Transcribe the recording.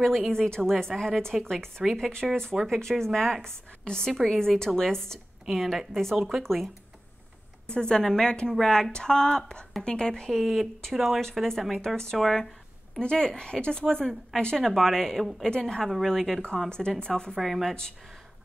Really easy to list. I had to take like 3 pictures, 4 pictures max. Just super easy to list, and they sold quickly. This is an American rag top. I think I paid $2 for this at my thrift store. It just wasn't, I shouldn't have bought it. It didn't have a really good comps. It didn't sell for very much.